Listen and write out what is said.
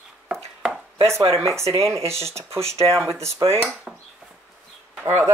Best way to mix it in is just to push down with the spoon. Alright,